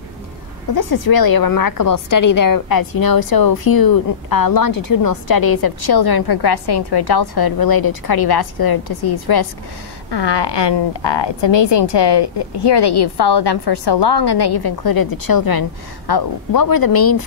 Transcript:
Well, this is really a remarkable study there, as you know, so few longitudinal studies of children progressing through adulthood related to cardiovascular disease risk. And it's amazing to hear that you've followed them for so long and that you've included the children. What were the main